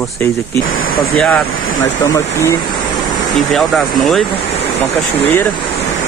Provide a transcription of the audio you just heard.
Vocês aqui. Rapaziada, nós estamos aqui em Véu das Noivas, uma cachoeira.